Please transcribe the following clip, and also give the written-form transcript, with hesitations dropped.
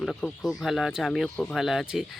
তোমরা খুব খুব ভালো আছো, আমিও খুব ভালো আছি।